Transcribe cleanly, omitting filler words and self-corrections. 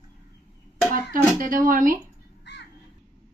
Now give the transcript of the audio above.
ভাতটা হতে দেবো আমি।